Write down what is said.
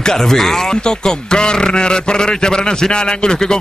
Carve. Córner por derecha para Nacional, ángulos que